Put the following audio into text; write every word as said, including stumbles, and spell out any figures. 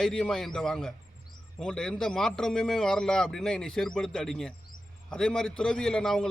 தைரியமாக என்கிட்ட வாங்க. உங்கள்கிட்ட எந்த மாற்றமுமே வரல அப்படின்னா என்னை செருப்படுத்தி அடிங்க. அதே மாதிரி துறவிகளை நான் உங்களுக்கு.